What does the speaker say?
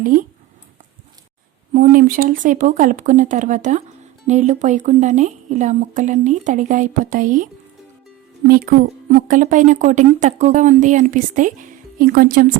3 నిమిషాల సేపు కలుపుకున్న తర్వాత నీళ్లు పోయకుండానే ఇలా ముక్కలన్నీ తడిగా అయిపోతాయి. మీకు ముక్కలపైన కోటింగ్ తక్కువగా ఉంది అనిపిస్తే ఇంకొంచెం.